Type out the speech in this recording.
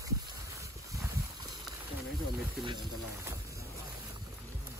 ตรงนี้จะไม่ขึ้นอันตราย